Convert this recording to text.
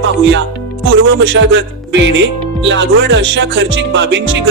पाहूया. पूर्वमशागत, बेणे, लागवड अशा खर्चिक बाबींची.